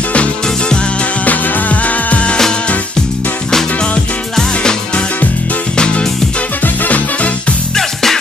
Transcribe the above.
Lusa atau di lain hari.